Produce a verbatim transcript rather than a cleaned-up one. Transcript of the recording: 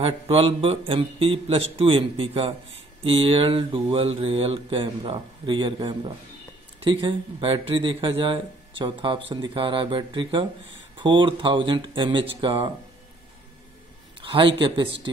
है twelve M P plus two M P का A L dual rear camera rear camera, ठीक है। Battery देखा जाए, चौथा ऑप्शन दिखा रहा है बैटरी का four thousand M H का हाई कैपेसिटी।